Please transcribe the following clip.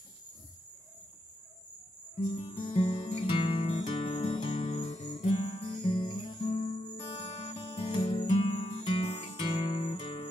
(no speech)